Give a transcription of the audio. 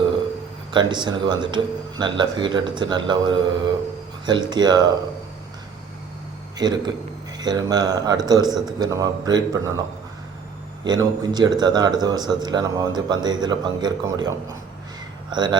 கண்டிஷனுக்கு வந்துட்டு நல்லா ஃபீட் எடுத்து நல்லா ஒரு ஹெல்த்தியாக இருக்குது. இனிமேல் அடுத்த வருஷத்துக்கு நம்ம ப்ரீட் பண்ணணும். எருமை குஞ்சு எடுத்தால் தான் அடுத்த வருஷத்தில் நம்ம வந்து பந்தயத்தில் பங்கேற்க முடியும். அதனால்.